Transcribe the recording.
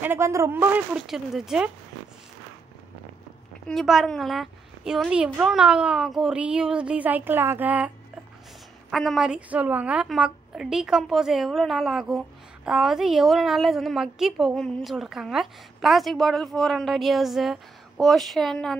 எனக்கு வந்து ரொம்பவே பிடிச்சிருந்துச்சு. இங்கே பாருங்களேன், இது வந்து எவ்வளோ நாள் ஆகும் ரீயூஸ் ரீசைக்கிள் ஆக அந்த மாதிரி சொல்லுவாங்க. டீகம்போஸ் எவ்வளோ நாள் ஆகும், அதாவது எவ்வளோ நாளில் இது வந்து மக்கி போகும் அப்படின்னு சொல்லியிருக்காங்க. Plastic bottle 400 years, ocean.